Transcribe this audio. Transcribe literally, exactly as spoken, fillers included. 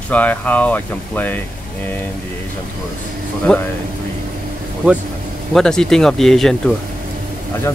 Try how I can play in the Asian tours so that What- I agree for What this event. What does he think of the Asian Tour? 아시안.